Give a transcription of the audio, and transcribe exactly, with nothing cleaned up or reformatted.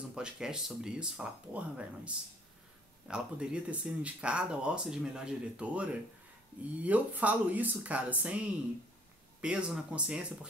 Um podcast sobre isso, falar: porra, velho, mas ela poderia ter sido indicada ao Oscar de melhor diretora. E eu falo isso, cara, sem peso na consciência, porque